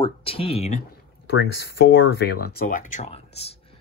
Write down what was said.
14 brings 4 valence electrons.